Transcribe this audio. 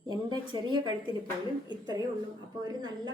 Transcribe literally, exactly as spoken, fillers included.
എന്റെ ചെറിയ കഴുത്തിൽ പോലും ഇത്രയേ ഉള്ളൂ. അപ്പോൾ ഒരു നല്ല